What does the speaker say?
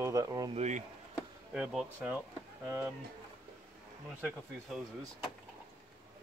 That were on the airbox out. I'm going to take off these hoses.